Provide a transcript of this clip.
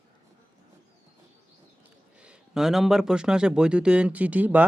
9 নম্বর প্রশ্ন আসে বৈদ্যুতিন চিঠি বা